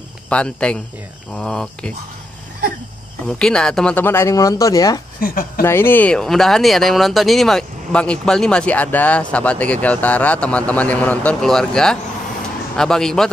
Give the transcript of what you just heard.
Panteng. Ya. Oke. Mungkin teman-teman ada yang menonton ya. Nah, ini mudahan nih ada yang menonton ini Bang Iqbal ini masih ada sahabat TG Kaltara, teman-teman yang menonton, keluarga. Bang Iqbal.